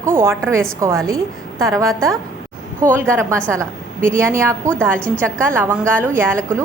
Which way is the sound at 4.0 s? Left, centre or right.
Right.